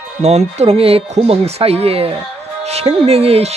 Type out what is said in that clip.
논두렁의 구멍 사이에 생명의.